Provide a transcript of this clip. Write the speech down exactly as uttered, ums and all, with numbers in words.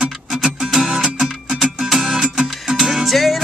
The day.